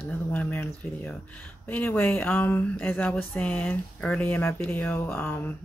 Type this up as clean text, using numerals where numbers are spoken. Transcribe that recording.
Another one of Marilyn's video. But anyway, as I was saying earlier in my video,